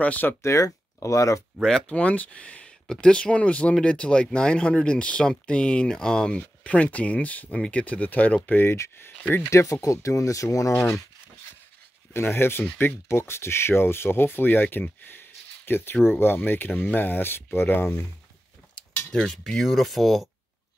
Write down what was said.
Press up there, a lot of wrapped ones. But this one was limited to like 900 and something printings. Let me get to the title page. Very difficult doing this in one arm. And I have some big books to show, so hopefully I can get through it without making a mess. But there's beautiful